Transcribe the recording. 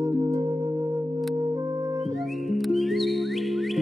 (no speech)